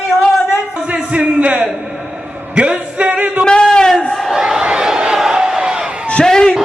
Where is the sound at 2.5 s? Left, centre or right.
Right.